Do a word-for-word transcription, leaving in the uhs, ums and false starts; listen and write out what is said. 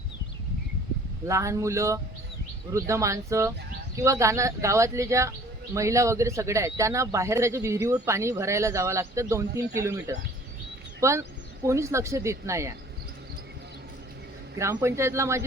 लहान मुलं, वृद्ध माणसं किंवा गाणं गावातले ज्या महिला वगैरे सगळ्या आहेत, त्यांना बाहेरच्या विहिरीवर पाणी भरायला जावं लागतं दोन तीन किलोमीटर, पण कोणीच लक्ष देत नाही आहे. ग्रामपंचायतला माझी.